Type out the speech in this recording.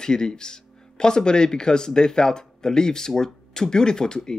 tea leaves, possibly because they felt the leaves were too beautiful to eat.